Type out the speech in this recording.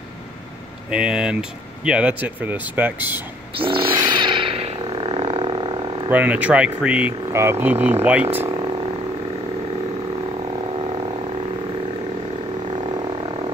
And yeah, that's it for the specs. Running a Tri-Cree blue, blue, white.